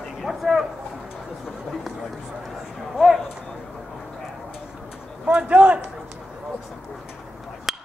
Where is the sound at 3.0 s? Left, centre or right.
Centre.